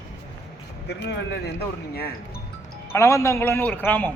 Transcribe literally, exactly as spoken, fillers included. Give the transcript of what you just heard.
திருநெல்வேலியில் எந்த ஊர் நீங்கள்? பழவந்தாங்குளம்னு ஒரு கிராமம்.